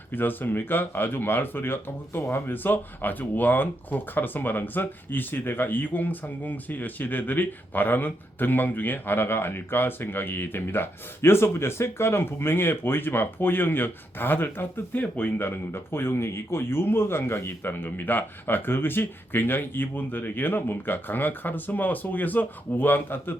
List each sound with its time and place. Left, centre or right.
0.1 s speech: left